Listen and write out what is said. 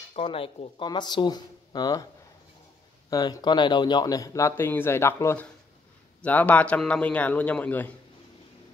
Con này của Komatsu. Đó. Đây, con này đầu nhọn này, Latin dày đặc luôn. Giá 350.000 luôn nha mọi người.